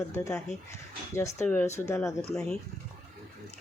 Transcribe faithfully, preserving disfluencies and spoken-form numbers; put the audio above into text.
पद्धत आहे, जास्त वेळसुद्धा लागत नाही.